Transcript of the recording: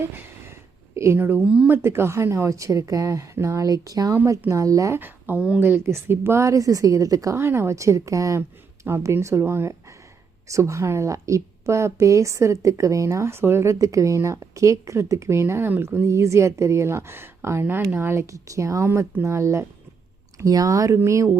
என்னோடய உம்மத்துக்காக நான் வச்சுருக்கேன், நாளை கியாமத் நாளில் அவங்களுக்கு சிபாரிசு செய்கிறதுக்காக நான் வச்சுருக்கேன் அப்படின்னு சொல்லுவாங்க. சுப்ஹானல்லாஹ். இப்போ பேசுகிறதுக்கு வேணால், சொல்கிறதுக்கு வேணால், கேட்குறதுக்கு வேணால் நம்மளுக்கு வந்து ஈஸியாக தெரியலாம். ஆனால் நாளைக்கு கியாமத் நாளில் யாருமே